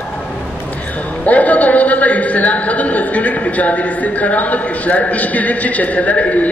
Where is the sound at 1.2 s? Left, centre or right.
Left.